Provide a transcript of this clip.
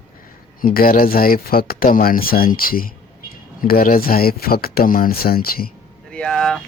गरज आहे फक्त माणसांची, गरज आहे फक्त माणसांची. तर या.